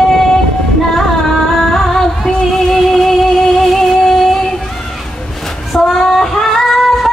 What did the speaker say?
Nabi. Sahabat.